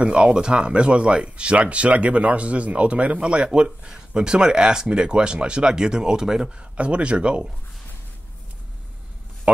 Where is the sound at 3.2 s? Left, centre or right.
Right.